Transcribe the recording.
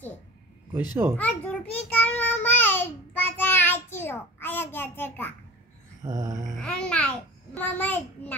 কইছো? আর জুলফিকার মামা বাজায় আইছিল, আয়া গেছে গা। হ্যাঁ। নাই মামা।